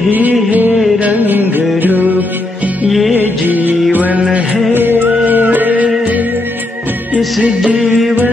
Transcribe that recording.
ही है रंग रूप, ये जीवन है। इस जीवन।